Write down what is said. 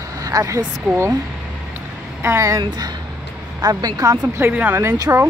At his school, and I've been contemplating on an intro.